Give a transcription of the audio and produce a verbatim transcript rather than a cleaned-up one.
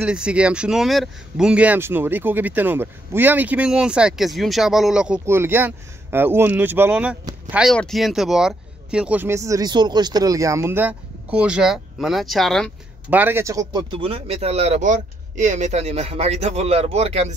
Siga ham shu nomer, bunga ham shu nomer, ikkoviga bitta nomer. Bu ham ikki ming o'n sakkiz, yumshoq balonlar qo'yib qo'yilgan, o'n uch baloni, tayyor tenti bor. Tent qo'shmaysiz, risol qo'shtirilgan bunda, koja, mana charm barigacha qo'yib qo'yibdi buni, metallari bor. E, metal nima, magnitofonlari bor.